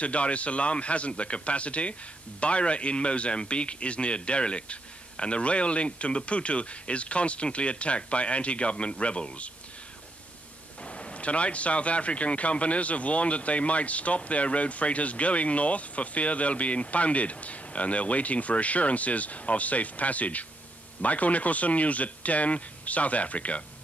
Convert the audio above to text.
To Dar es Salaam hasn't the capacity. Beira in Mozambique is near derelict, and the rail link to Maputo is constantly attacked by anti-government rebels. Tonight, South African companies have warned that they might stop their road freighters going north for fear they'll be impounded, and they're waiting for assurances of safe passage. Michael Nicholson, News at 10, South Africa.